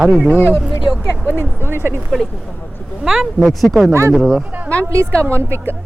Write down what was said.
ಯಾರು ಇದು? ಒಂದು ವಿಡಿಯೋ, ಓಕೆ. ಒಂದು ನಿಮಿಷ ನಿಂತ್ಕೊಳ್ಳಿ ಮ್ಯಾಮ್. ಮೆಕ್ಸಿಕೋಯಿಂದ ಬಂದಿರೋದು. Ma'am, please come, one pic.